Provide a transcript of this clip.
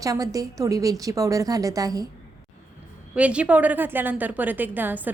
त्याच्यामध्ये थोडी वेलची पावडर घालत आहे. वेलची पावडर घातल्यानंतर परत एकदा सर्व.